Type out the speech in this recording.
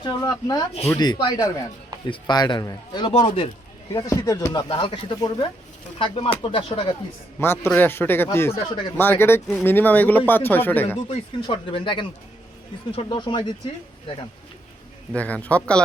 হলো আপনার hoodie. Spiderman. Spiderman. এগুলো বড়দের, ঠিক আছে, শীতের জন্য আপনার হালকা শীতে পড়বে, থাকবে মাত্র 150 টাকা পিস। মাত্র 150 টাকা পিস। মাত্র 150 টাকা piece। মার্কেটে মিনিমাম এগুলো 500-600 টাকা। দুটো স্ক্রিনশট দেবেন, দেখেন স্ক্রিনশট দেওয়ার সময় দিচ্ছি, দেখেন। দেখেন সব কালার।